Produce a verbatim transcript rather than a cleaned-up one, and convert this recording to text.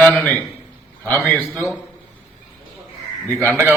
హామీ ఇస్తూ మీకు అండగా.